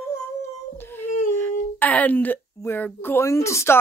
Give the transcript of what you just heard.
And we're going to start.